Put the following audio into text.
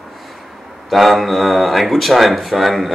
Dann ein Gutschein für ein